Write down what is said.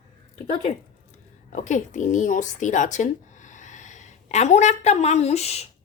ঠিক আছে, ওকে, তিনি অস্থির আছেন। এমন একটা মানুষ।